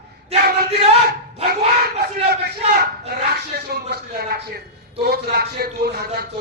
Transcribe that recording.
त्या मंदिरात भगवान बसण्यापेक्षा राक्षस येऊन बसलेला राक्षस. तोच राक्षस 2014.